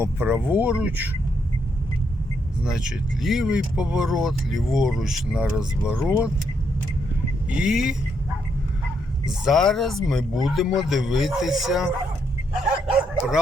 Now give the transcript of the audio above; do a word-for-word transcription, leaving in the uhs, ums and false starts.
Праворуч, значить, лівий поворот, ліворуч на розворот. І зараз ми будемо дивитися.